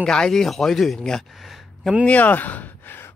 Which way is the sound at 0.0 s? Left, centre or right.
Centre.